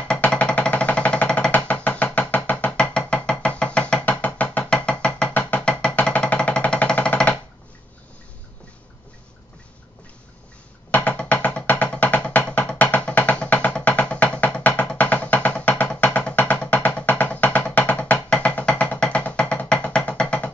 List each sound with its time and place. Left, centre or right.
0.1 s music: centre
10.9 s music: centre